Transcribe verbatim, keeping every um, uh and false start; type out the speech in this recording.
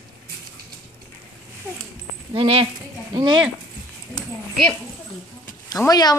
Đây nè, đây nè. Kim. Không có vô.